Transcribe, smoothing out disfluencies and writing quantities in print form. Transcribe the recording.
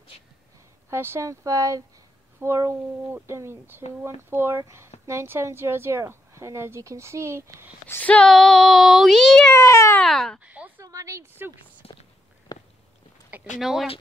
575 4, I mean 214 9700. And as you can see, so yeah. Also, my name's Seuss. No one.